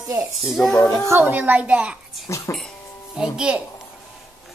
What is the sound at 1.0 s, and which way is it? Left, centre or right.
Speech, right.